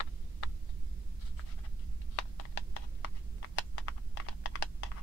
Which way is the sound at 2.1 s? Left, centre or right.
Left.